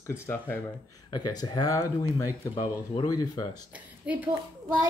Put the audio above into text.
Good stuff, hey, bro. Okay, so how do we make the bubbles? What do we do first? We put